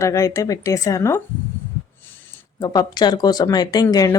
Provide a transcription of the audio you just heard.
అయితే పెట్టేశాను. ఇంకా పప్పుచారు కోసం అయితే ఇంకా ఎండు.